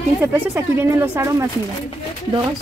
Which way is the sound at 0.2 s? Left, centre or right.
Centre.